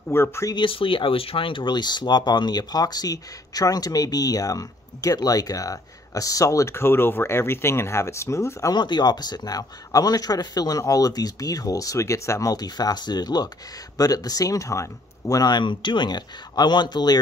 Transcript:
Where previously I was trying to really slop on the epoxy, trying to maybe get like a solid coat over everything and have it smooth, I want the opposite now. I want to try to fill in all of these bead holes so it gets that multifaceted look. But at the same time, when I'm doing it, I want the layer